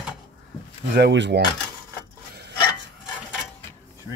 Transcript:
There's always one. Should we